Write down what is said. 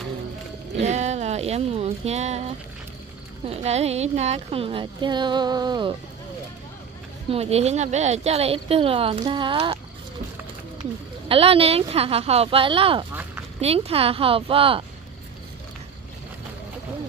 Giờ là em mù nha. Cái này nó không là chưa. Mù gì thì nó bây giờ cho lại ít tiền rồi đó. Alo nên thả hảo hảo vậy lo. Nên thả hảo vậy.